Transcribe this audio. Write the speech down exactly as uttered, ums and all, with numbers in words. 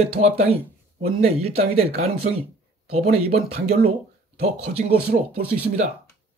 통합당이 원내 일당이 될 가능성이 법원의 이번 판결로 더 커진 것으로 볼 수 있습니다.